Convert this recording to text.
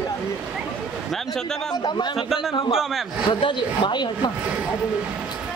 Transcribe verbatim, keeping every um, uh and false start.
Ma'am Shraddha ma'am, Shraddha ma'am रुक जाओ ma'am. Shraddha ji भाई हटना।